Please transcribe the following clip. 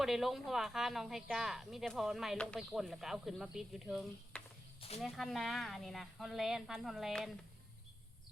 บ่ได้ลงเพราะว่าค่าน้องไทก้า มีแต่พอใหม่ลงไปกลนแล้วก็เอาขึ้นมาปิดอยู่เทิง อยู่ในคันนาอันนี้นะฮอลแลนด์พันธุ์ฮอลแลนด์